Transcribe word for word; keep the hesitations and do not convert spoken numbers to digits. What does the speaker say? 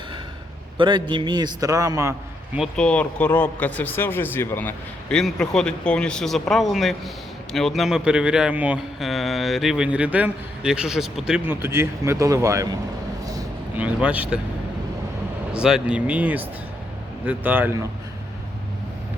Передній міст, рама, мотор, коробка — це все вже зібране. Він приходить повністю заправлений. Одне ми перевіряємо е, рівень рідин. Якщо щось потрібно, тоді ми доливаємо. Ось бачите, задній міст детально.